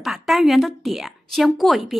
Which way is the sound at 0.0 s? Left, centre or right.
Centre.